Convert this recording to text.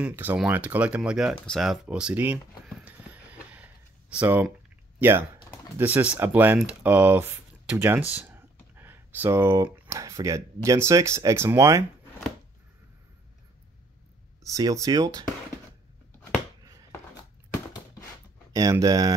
Because I wanted to collect them like that, because I have OCD. So yeah, this is a blend of two gens. So I forget, Gen 6, X and Y. Sealed, sealed. And then